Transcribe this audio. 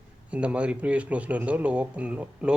இந்த மாதிரி ப்ரீவியஸ் க்ளோஸில் இருந்தோ இல்லை ஓப்பன் லோ.